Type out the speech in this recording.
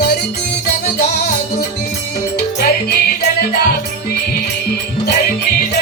करती जनजागृती. करती जनजागृती, करती.